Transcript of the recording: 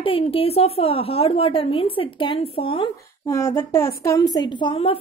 In case of hard water means it can form that scums, it form a